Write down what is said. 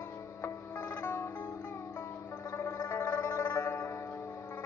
(no speech)